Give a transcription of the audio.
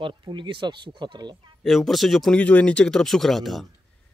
और पुलगी सब सुखत रहल। ये ऊपर से जो पुनगी जो है नीचे की तरफ सूख रहा था।